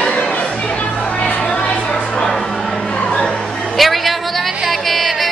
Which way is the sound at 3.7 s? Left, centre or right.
Centre.